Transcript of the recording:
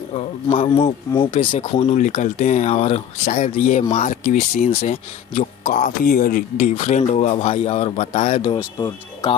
मुंह पे से खून निकलते हैं। और शायद ये मार की भी सीन्स हैं जो काफ़ी डिफरेंट होगा भाई। और बताए दोस्तों।